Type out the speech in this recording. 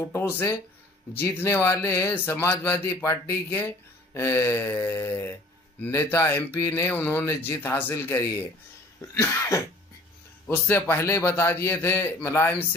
वोटों से जीतने वाले हैं। समाजवादी पार्टी के नेता एमपी ने उन्होंने जीत हासिल करी है। उससे पहले बता दिए थे मुलायम।